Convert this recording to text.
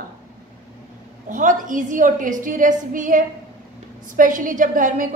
बहुत इजी और tasty recipe है, स्पेशली जब घर में।